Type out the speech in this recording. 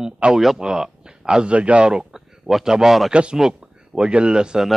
أو يطغى. عز جارك وتبارك اسمك وجل ثناؤك.